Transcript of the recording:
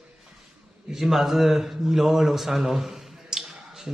已经把这1楼、2楼、3楼。